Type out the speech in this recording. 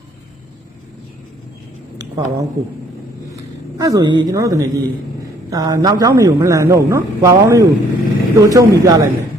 ခွာပေါင်းကိုအဲ့ဆိုရင်ကျွန်တော်တို့တကယ်ကြီးဒါနောက်ကျောင်းတွေကိုမလှန်တော့ဘူးနော်။ခွာပေါင်းလေးကိုတိုချုံပြီးပြလိုက်မယ်။